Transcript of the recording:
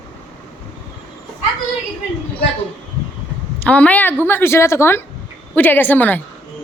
আমার মাইয়া ঘুমা রইছিল এতক্ষণ, উঠে গেছে মনে হয়।